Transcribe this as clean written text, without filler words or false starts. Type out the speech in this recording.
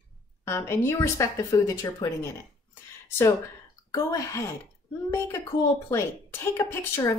And you respect the food that you're putting in it. So go ahead, make a cool plate, take a picture of